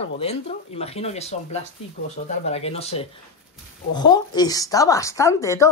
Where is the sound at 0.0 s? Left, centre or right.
Centre.